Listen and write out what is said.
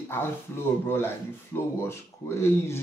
Hard flow, bro. Like the flow was crazy.